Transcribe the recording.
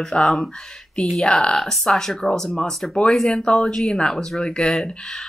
The Slasher Girls and Monster Boys anthology, and that was really good.